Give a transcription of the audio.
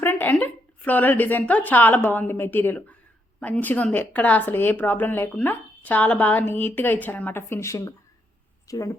Print and floral డిజైన్తో చాలా బాగుంది మెటీరియల్, మంచిగా ఉంది. ఎక్కడ అసలు ఏ ప్రాబ్లం లేకుండా చాలా బాగా నీట్గా ఇచ్చారనమాట ఫినిషింగ్. చూడండి.